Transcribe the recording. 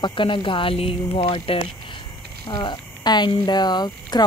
పక్కన గాలి, water and.